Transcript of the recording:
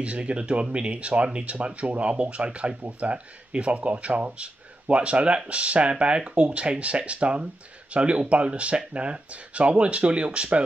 Easily going to do a minute, so I need to make sure that I'm also capable of that if I've got a chance. Right, so that's sandbag, all 10 sets done. So a little bonus set now. So I wanted to do a little experiment.